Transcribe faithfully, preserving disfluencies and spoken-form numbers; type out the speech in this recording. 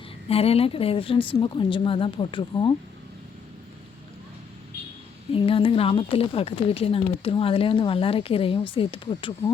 நிறையலாம் கிடையாது ஃப்ரெண்ட்ஸ், சும்மா கொஞ்சமாக தான் போட்டிருக்கோம். இங்கே வந்து கிராமத்தில் பக்கத்து வீட்லேயே நாங்கள் விற்றுருவோம். அதிலே வந்து வல்லாரைக்கீரையும் சேர்த்து போட்டிருக்கோம்.